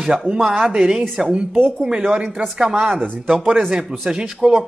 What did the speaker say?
Uma aderência um pouco melhor entre as camadas. Então, por exemplo, se a gente colocar